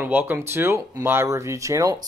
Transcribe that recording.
Welcome to my review channel.